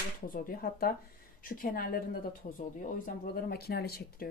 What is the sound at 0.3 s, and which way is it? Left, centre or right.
A woman's voice, left.